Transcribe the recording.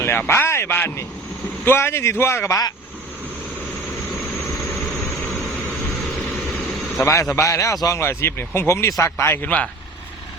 แล้วไปบ้านนี่ ตัวยังสิทั่วกระบะ สบายสบายแล้ว210นี่ของผมนี่สักตายขึ้นมา